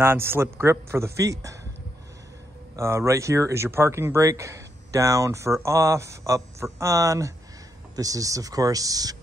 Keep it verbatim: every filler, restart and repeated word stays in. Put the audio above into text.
Non-slip grip for the feet. Uh, right here is your parking brake. Down for off, up for on. This is, of course,